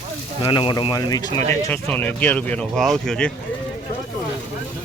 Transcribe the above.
નાનો મોટો માલ મિક્સમાં છે. 611 રૂપિયાનો ભાવ થયો છે.